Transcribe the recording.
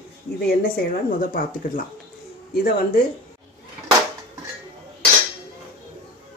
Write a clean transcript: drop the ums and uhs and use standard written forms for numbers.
இதை என்ன செய்யலாம்னு முதல் பார்த்துக்கிடலாம். இதை வந்து.